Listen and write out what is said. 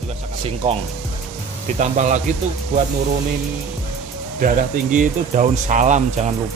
Singkong. Ditambah lagi tuh buat nurunin darah tinggi itu daun salam, jangan lupa.